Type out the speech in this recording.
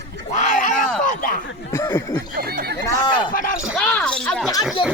ஏன்னா.